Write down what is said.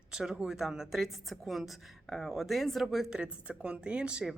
Чергую там на 30 секунд один зробив, 30 секунд інший.